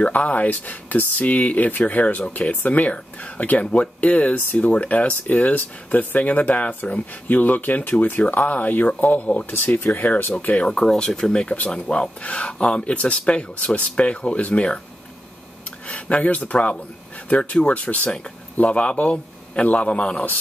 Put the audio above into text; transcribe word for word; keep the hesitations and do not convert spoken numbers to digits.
Your eyes to see if your hair is okay. It's the mirror. Again, what is, see the word S is the thing in the bathroom you look into with your eye, your ojo, to see if your hair is okay, or girls, if your makeup's on well. Um, it's espejo, so espejo is mirror. Now here's the problem. There are two words for sink, lavabo and lavamanos.